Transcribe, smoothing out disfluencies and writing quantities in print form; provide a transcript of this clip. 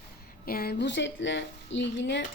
Yani bu setle ilgili.